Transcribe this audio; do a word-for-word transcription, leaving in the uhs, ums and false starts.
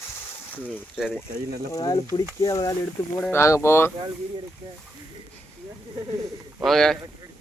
ம் சரி. கை நல்லா ஒரு ஆள் பிடிக்க, ஒரு ஆள் எடுத்து போட. வாங்க போவோம். ஒரு ஆள் வீடியோ எடுக்க. வாங்க.